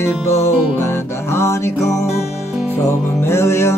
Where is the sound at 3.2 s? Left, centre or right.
Left.